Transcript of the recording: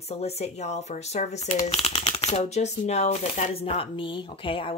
solicit y'all for services. So just know that that is not me, okay? I